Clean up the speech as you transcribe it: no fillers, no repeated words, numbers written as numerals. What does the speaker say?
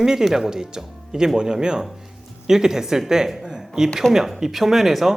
10mm라고 돼 있죠. 이게 뭐냐면 이렇게 됐을 때 이 표면에서